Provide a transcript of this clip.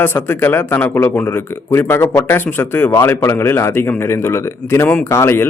சத்துக்களை தனக்குள்ள கொண்டிருக்கு. குறிப்பாக பொட்டாசியம் சத்து வாழைப்பழங்களில் அதிகம் நிறைந்துள்ளது. தினமும் காலையில்